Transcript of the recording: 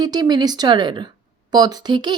City মিনিস্টারের পদ থেকে।